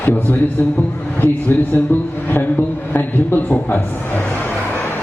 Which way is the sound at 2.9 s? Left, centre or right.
Left.